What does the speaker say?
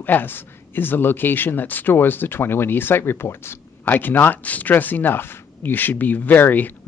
US is the location that stores the 21E site reports. I cannot stress enough, you should be very,